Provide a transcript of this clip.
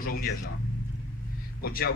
Żołnierza. Oddziału.